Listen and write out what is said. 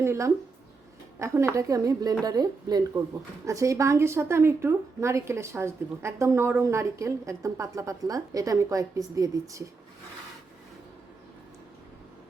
নিলাম। এখন এটাকে আমি ব্লেন্ডারে ব্লেন্ড করব। আচ্ছা, এই বাঙ্গির সাথে আমি একটু নারিকেলের শ্বাস দিব, একদম নরম নারিকেল, একদম পাতলা পাতলা। এটা আমি কয়েক পিস দিয়ে দিচ্ছি।